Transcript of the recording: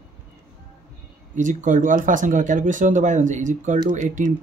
Is equal to अल्फासँग calculation दबायो भने चाहिँ is equal to 18।